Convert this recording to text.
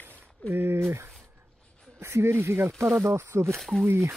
Si verifica il paradosso per cui